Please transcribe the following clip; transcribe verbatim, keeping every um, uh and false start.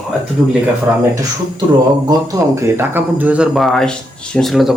এতটুকু লেখার পর আমি একটা সূত্র গত অঙ্কে ঢাকা বোর্ড দুই হাজার বাইশ। যখন।